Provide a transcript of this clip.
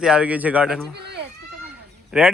આવી ગઈ છે ગાર્ડનમાં. રેડી.